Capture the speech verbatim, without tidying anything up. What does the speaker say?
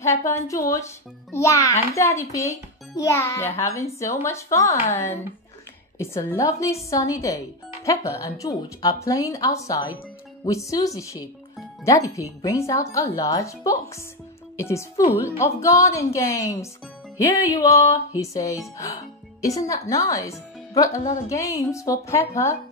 Peppa and George. Yeah. And Daddy Pig. Yeah. They're having so much fun. It's a lovely sunny day. Peppa and George are playing outside with Susie Sheep. Daddy Pig brings out a large box. It is full of garden games. Here you are, he says. Isn't that nice? Brought a lot of games for Peppa.